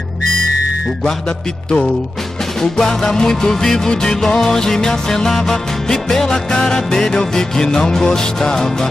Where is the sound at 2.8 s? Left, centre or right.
Centre.